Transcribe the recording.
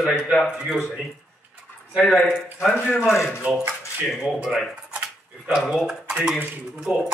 だいた事業者に最大30万円の支援を行い、負担を軽減することを。